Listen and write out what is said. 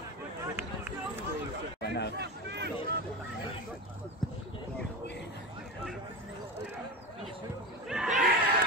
I know.